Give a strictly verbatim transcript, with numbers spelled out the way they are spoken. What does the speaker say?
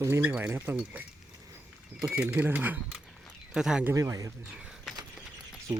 ตรงนี้ไม่ไหวนะครับ ต้อง ต้องเข็นขึ้นแล้วครับ ถ้าทางจะไม่ไหวครับ สูง